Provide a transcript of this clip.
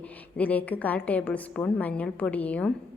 ഇതിലേക്ക് 1/4 table spoon മഞ്ഞൾപ്പൊടിയും.